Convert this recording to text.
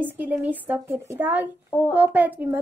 Vi skulle vise dere i dag. Og håper at vi møter.